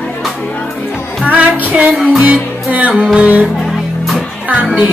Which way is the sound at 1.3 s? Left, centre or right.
Right.